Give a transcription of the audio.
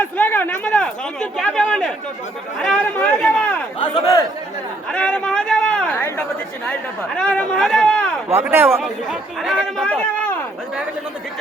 స్లోగా నెమ్మదా, కొంచెం గ్యాప్ ఇవ్వండి. హర హర మహాదేవ, హర హర మహాదేవ, హర హర మహాదేవ, ఒకటే. హర హర మహాదేవ.